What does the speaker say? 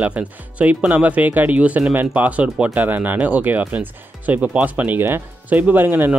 Friends. So இப்போ நம்ம fake ID user name and password போட்டுறேன் நான். ஓகேவா ஃப்ரெண்ட்ஸ்? ஸோ இப்போ பாஸ் பண்ணிக்கிறேன். ஸோ இப்போ பாருங்கள்,